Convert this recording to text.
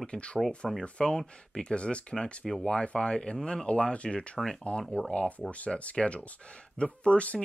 To control from your phone because this connects via Wi-Fi and then allows you to turn it on or off or set schedules. The first thing